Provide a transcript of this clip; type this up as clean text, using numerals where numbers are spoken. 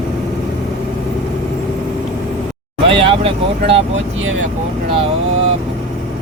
ભાઈ, આપણે કોટડા પહોંચીએ હવે, કોટડા.